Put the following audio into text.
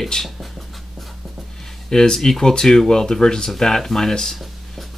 Is equal to, well, divergence of that minus